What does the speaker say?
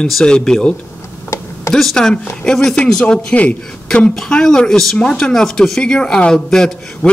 And say build. This time, everything's okay. Compiler is smart enough to figure out that